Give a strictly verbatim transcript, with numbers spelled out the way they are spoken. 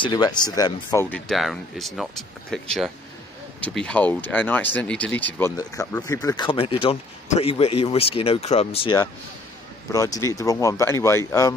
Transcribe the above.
Silhouettes of them folded down is not a picture to behold. And I accidentally deleted one that a couple of people have commented on. Pretty witty and whiskey and no crumbs, yeah. But I deleted the wrong one. But anyway, um,